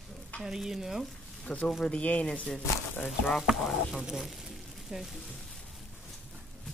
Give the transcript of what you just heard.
How do you know? Because over the anus is a drop spot or something. Okay.